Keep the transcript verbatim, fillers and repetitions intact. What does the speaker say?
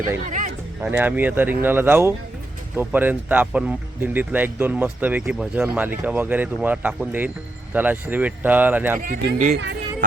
जाईल. आणि आम्ही आता रिंगणाला जाऊ, तोपर्यंत आपण दिंडीतला एक दोन मस्तपैकी भजन मालिका वगैरे तुम्हाला टाकून देईन. चला, श्री विठ्ठल. आणि आमची दिंडी.